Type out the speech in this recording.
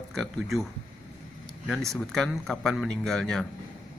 ke-7 dan disebutkan kapan meninggalnya.